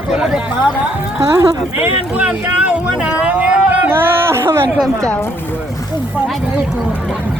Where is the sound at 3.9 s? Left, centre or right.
Right.